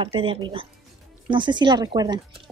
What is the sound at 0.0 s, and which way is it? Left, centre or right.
Speech, centre.